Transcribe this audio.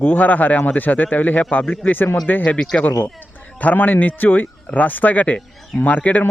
গুহারা হারে আমাদের সাথে, তাহলে হ্যাঁ পাবলিক প্লেসের মধ্যে হ্যাঁ ভিক্ষা করব। তার মানে নিশ্চয়ই রাস্তাঘাটে মার্কেটের।